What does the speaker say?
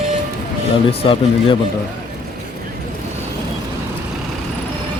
அப்படியே சாப்பிட்டு என்ஜாய் பண்ணுறாங்க.